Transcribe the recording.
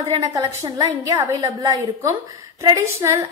மாதிரியான கலெக்ஷன்லாம் இங்கே அவைலபிளா இருக்கும். ட்ரெடிஷ்னல்.